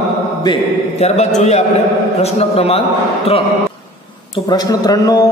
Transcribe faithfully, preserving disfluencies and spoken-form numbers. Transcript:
બે. ત્યારબાદ જોઈએ આપણે પ્રશ્ન ક્રમાંક ત્રણ. તો પ્રશ્ન ત્રણનો.